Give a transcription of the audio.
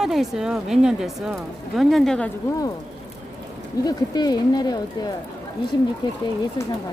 돼 있어요. 몇 년 됐어. 몇 년 돼가지고 이게 그때 옛날에 어때 26회 때 예술상.